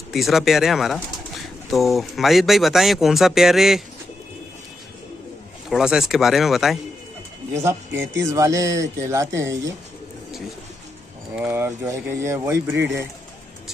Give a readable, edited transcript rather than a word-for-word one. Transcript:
तीसरा पेयर है हमारा। तो माजिद भाई बताएं कौन सा पेयर है, थोड़ा सा इसके बारे में बताएं। ये सब 35 वाले कहलाते हैं ये। और जो है कि ये वही ब्रीड है।